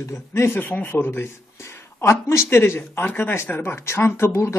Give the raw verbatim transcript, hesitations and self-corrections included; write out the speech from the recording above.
Neyse son sorudayız. altmış derece. Arkadaşlar bak çanta burada.